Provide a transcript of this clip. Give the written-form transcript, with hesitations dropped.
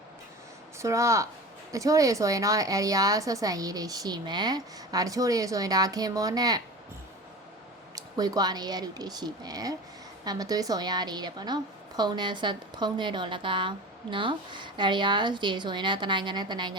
ဆိုတော့တချို့တွေဆိုရင်တော့ area ဆက်ဆံရေးတွေရှိမယ်။တချို့တွေဆိုရင်ဒါခင်ပွန်းနဲ့ဝေကွာနေတဲ့လူတွေရှိမယ်။မသွေးဆုံရသေးတယ်ပေါ့နော်။ဖုန်းနဲ့ဆက်ဖုန်းနဲ့တော့၎င်းနော် area တွေဆိုရင်လည်းတနိုင်ငံနဲ့တနိုင်ငံ။